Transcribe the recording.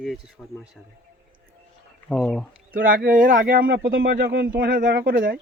ও। তোর আগে, এর আগে আমরা প্রথমবার যখন তোমার সাথে দেখা করে যাই।